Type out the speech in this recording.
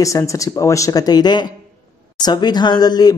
Censorship ಅವಶ್ಯಕತೆ ಇದೆ. ಸಂವಿಧಾನದಲ್ಲಿ.